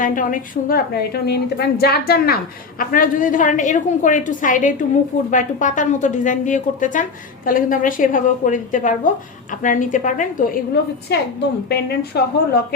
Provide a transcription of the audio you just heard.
ডিজাইনটা অনেক সুন্দর, আপনারা এটাও নিয়ে নিতে পারেন। যার যার নাম, আপনারা যদি ধরেন এরকম করে একটু সাইডে একটু মুকুট বা একটু পাতার মতো ডিজাইন দিয়ে করতে চান, তাহলে কিন্তু আমরা সেভাবেও করে দিতে পারবো, আপনারা নিতে পারবেন। তো এগুলো হচ্ছে একদম পেন্ডেন্ট সহ লকেট।